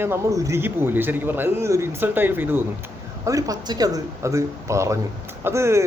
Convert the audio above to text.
നമ്മൾ ഉരുകി പോവില്ലേ ശരിക്കും പറഞ്ഞാൽ. അത് ഒരു ഇൻസൾട്ടായി ഫീൽ തോന്നും. അവർ പച്ചയ്ക്ക് അത് പറഞ്ഞു. അത്.